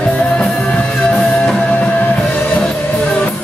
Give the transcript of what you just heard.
(no speech)